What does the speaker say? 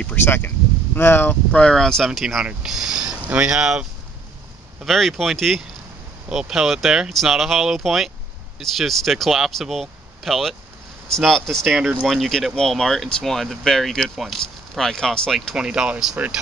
Per second. No, probably around 1700. And we have a very pointy little pellet there. It's not a hollow point. It's just a collapsible pellet. It's not the standard one you get at Walmart. It's one of the very good ones. Probably costs like $20 for a